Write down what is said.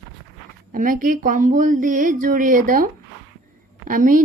আমাকে কম্বল দিয়ে জড়িয়ে দাও। আমি।